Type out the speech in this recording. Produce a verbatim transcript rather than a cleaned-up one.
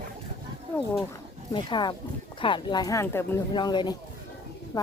โอ้โหไม่ขาดขาดหลายห่านเติบมันอยู่พี่น้องเลยนี่